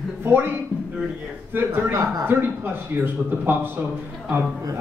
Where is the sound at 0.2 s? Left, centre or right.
Right.